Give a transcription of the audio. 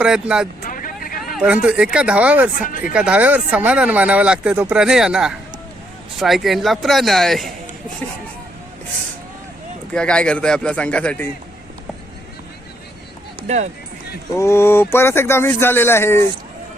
प्रयत्नात, परंतु एका धावेवर समाधान मानावं लागतंय तो प्रणय यांना. स्ट्राईक एंडला प्रणय. बघूया काय करतोय आपल्या संघासाठी. ओ, परत एकदा मिस झालेला आहे.